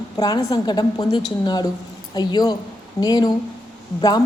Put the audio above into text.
ప్రాణసంకటం పొందుచున్నాడు. అయ్యో, నేను.